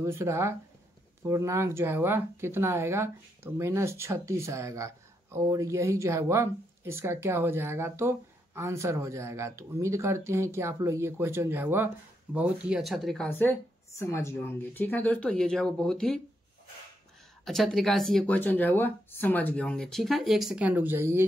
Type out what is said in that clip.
दूसरा पूर्णांक जो है वह कितना आएगा, तो -36 आएगा। और यही जो है वह इसका क्या हो जाएगा, तो आंसर हो जाएगा। तो उम्मीद करते हैं कि आप लोग ये क्वेश्चन जो है वह बहुत ही अच्छा तरीका से समझ गए होंगे। ठीक है दोस्तों, ये जो है वो बहुत ही अच्छा तरीका से ये क्वेश्चन जो है वह समझ गए होंगे। ठीक है, एक सेकेंड रुक जाइए।